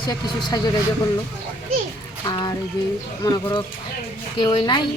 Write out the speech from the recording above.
সে কিছু সাহায্য টাহায্য করলো। আর এই যে মনে করো কেউই নাই।